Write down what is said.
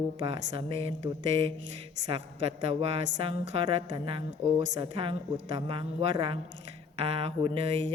Vūpasamentu te. Sakkatvā saṅgharatanaṃ osathaṃ uttamaṃ varaṃ, āhuneyyaṃ